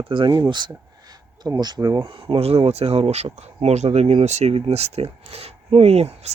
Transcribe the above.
За мінуси, то можливо, це горошок можна до мінусів віднести. Ну і все.